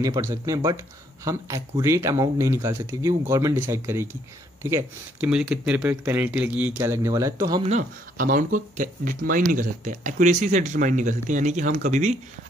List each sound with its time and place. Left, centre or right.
0.0 s speech: centre